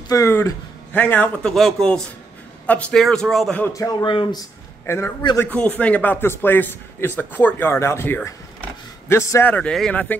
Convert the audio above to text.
Food, hang out with the locals. Upstairs are all the hotel rooms. And then a really cool thing about this place is the courtyard out here. This Saturday, and I think